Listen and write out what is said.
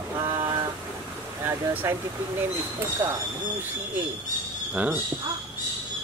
The scientific name is Uca, UCA. Ah.